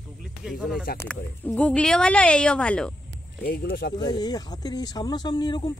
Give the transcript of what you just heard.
দুজনেই চাকরি করে। গুগলিও ভালো, এইও ভালো। এইগুলো সব এই হাতের এই সামনাসামনি এরকম।